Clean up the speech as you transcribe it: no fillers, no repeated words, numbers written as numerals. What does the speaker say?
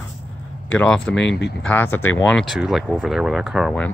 Get off the main beaten path that they wanted to, like over there where that car went.